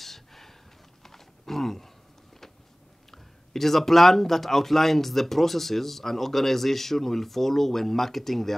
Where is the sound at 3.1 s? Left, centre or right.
Centre.